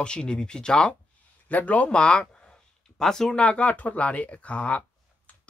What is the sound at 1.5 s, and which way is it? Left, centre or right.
Speech, left.